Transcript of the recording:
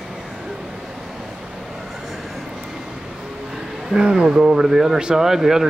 And we'll go over to the other side. The other